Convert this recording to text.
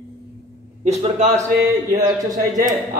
इस प्रकार से यह एक्सरसाइज है।